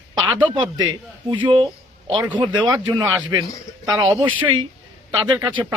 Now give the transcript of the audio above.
পাদপদ্মে পুজো অর্ঘ্য দেওয়ার জন্য আসবেন, তারা অবশ্যই তাদের কাছে।